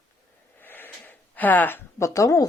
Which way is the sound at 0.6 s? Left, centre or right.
Left.